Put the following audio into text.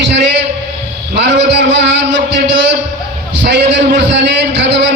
শরীফ মানবতার মহান মুক্তির দূত সাইয়্যিদুল মুরসালিন খাতামান।